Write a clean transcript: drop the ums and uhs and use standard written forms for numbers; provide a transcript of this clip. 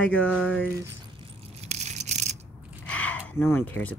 Hi guys. No one cares about.